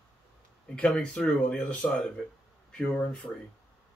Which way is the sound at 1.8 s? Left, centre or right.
Centre.